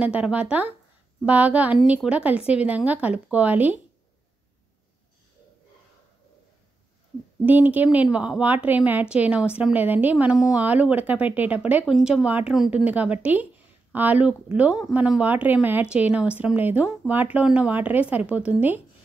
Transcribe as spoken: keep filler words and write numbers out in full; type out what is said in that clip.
తర్వాత బాగా అన్నీ కూడా కలిసే విధంగా కలుపుకోవాలి. దీనికేం నేను వాటర్ ఏం యాడ్ చేయని అవసరం లేదండి. మనము ఆలు ఉడకపెట్టేటప్పుడే కొంచెం వాటర్ ఉంటుంది కాబట్టి ఆలులో మనం వాటర్ ఏం యాడ్ చేయని అవసరం లేదు. వాటిలో ఉన్న వాటరే సరిపోతుంది.